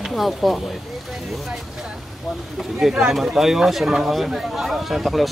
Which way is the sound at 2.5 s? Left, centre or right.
Centre.